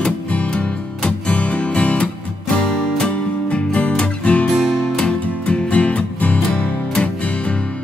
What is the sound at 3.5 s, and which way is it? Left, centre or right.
Music, left.